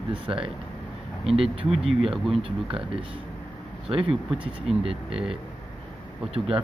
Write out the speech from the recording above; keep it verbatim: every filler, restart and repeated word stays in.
This side. In the two D, we are going to look at this. So if you put it in the uh, orthographic